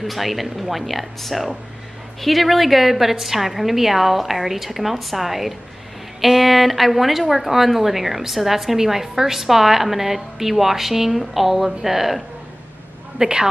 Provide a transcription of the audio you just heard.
who's not even 1 yet. So he did really good, but it's time for him to be out. I already took him outside. And I wanted to work on the living room. So that's gonna be my first spot. I'm gonna be washing all of the couch.